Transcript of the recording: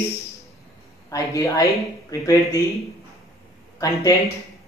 I prepared the content.